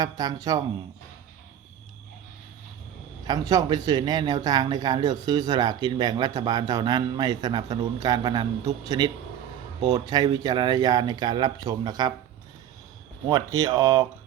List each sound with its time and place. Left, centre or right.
0.0 s speech: centre
3.2 s speech: centre
13.7 s speech: centre